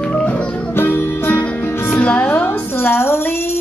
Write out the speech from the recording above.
Slow, slowly.